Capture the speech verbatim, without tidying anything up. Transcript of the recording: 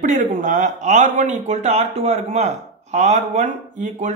எப்படி இருக்கும்னா R one equal to R டூவாக இருக்குமா? R one equal.